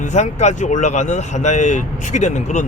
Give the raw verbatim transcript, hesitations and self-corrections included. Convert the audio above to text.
안산까지 올라가는 하나의 축이 되는 그런.